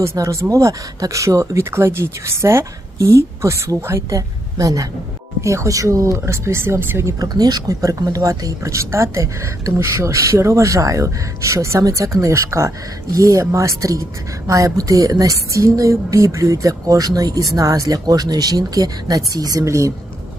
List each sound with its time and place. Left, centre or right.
0.0 s speech: right
4.1 s a woman's voice: right
7.2 s speech: right